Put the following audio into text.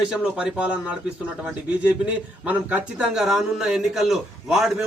దేశంలో పరిపాలన నడిపిస్తున్నటువంటి బీజేపీని మనం ఖచ్చితంగా రానున్న ఎన్నికల్లో వార్డు.